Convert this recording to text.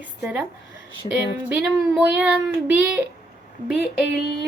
İsterim. Şaka yaptım. Benim boyum bir 50.